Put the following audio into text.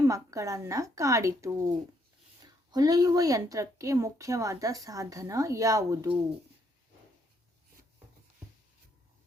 ಮಕ್ಕಳನ್ನು ಕಾಡಿತು. ಹೊಲಿಯುವ ಯಂತ್ರಕ್ಕೆ ಮುಖ್ಯವಾದ ಸಾಧನ ಯಾವುದು?